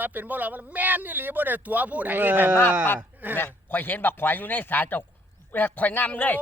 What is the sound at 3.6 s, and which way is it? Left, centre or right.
A man's voice, left.